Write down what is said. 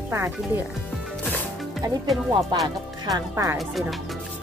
ປາທີ່ເຫຼືອ อันนี้เป็นหัวปลากับคางปลาซื่อเนาะ.